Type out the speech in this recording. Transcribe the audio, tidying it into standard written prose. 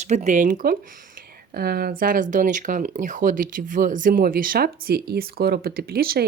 Швиденько. Зараз донечка ходить в зимовій шапці і скоро потеплішає.